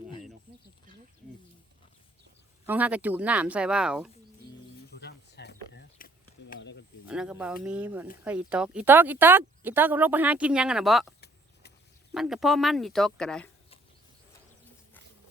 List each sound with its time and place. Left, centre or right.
2.6 s speech: centre
4.9 s a sound: left
7.1 s speech: centre
12.1 s speech: centre